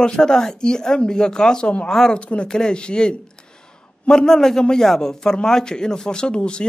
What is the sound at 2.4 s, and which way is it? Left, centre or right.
A man's voice, centre.